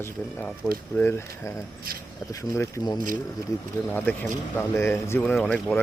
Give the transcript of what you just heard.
আসবেন। ফরিদপুরের এত সুন্দর একটি মন্দির যদি ঘুরে না দেখেন তাহলে জীবনের অনেক বড়।